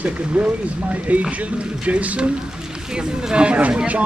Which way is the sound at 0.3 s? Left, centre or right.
Right.